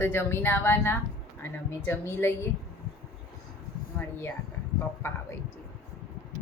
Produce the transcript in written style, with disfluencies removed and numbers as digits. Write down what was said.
તો જમીન આવવાના અને અમે જમી લઈએ. મળીએ આગળ, પપ્પા આવે એટલે.